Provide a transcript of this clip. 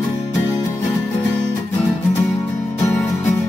(no speech)